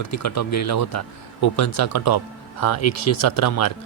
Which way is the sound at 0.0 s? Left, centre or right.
Left.